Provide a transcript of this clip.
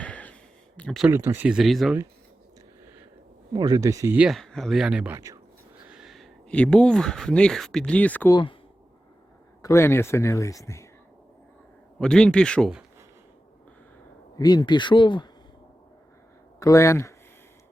Абсолютно всі зрізали. Може, десь і є, але я не бачу. І був в них в підліску клен ясенелисний. От він пішов. Він пішов, клен.